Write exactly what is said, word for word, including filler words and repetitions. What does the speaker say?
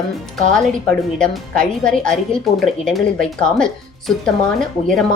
காலடி படும் இடம், கழிவறை அருகில் போன்ற இடங்களில் வைக்காமல் சுத்தமான உயரமான.